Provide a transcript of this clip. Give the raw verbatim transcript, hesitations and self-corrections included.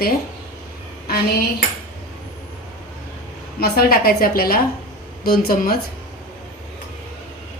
आणि मसाला टाकायचा आहे आपल्याला दोन चम्मच.